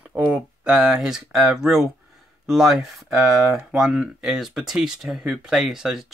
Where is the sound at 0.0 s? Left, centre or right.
Centre.